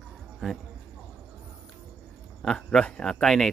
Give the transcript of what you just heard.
Đấy. Rồi, cây này.